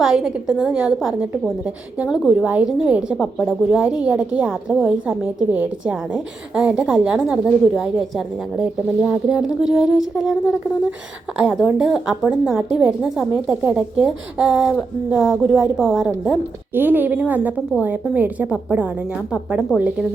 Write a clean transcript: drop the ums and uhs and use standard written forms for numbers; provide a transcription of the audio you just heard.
വായിന്ന് കിട്ടുന്നത് ഞാനത് പറഞ്ഞിട്ട് പോകുന്നത്. ഞങ്ങൾ ഗുരുവായൂരിൽ നിന്ന് മേടിച്ച പപ്പടം, ഗുരുവായൂർ ഈ ഇടയ്ക്ക് യാത്ര പോയ സമയത്ത് മേടിച്ചതാണ്. എന്റെ കല്യാണം നടന്നത് ഗുരുവായൂർ വെച്ചായിരുന്നു. ഞങ്ങളുടെ ഏറ്റവും വലിയ ആഗ്രഹമായിരുന്നു ഗുരുവായൂർ വെച്ച് കല്യാണം നടക്കണമെന്ന്. അതുകൊണ്ട് അപ്പോഴും നാട്ടിൽ വരുന്ന സമയത്തൊക്കെ ഇടയ്ക്ക് ഗുരുവായൂർ പോകാറുണ്ട്. ഈ ലീവിന് വന്നപ്പം പോയപ്പം മേടിച്ച പപ്പടമാണ്. ഞാൻ പപ്പടം പൊള്ളിക്കുന്നത്.